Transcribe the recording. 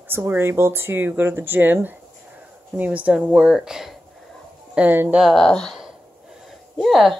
So we were able to go to the gym when he was done work. And yeah.